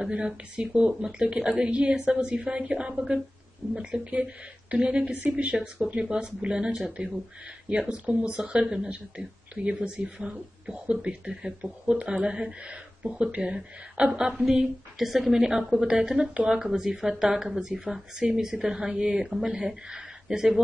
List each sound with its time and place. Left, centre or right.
0.0 s a woman's voice: centre